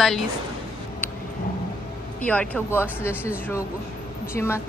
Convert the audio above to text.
Da lista. Pior que eu gosto desses jogos de matar.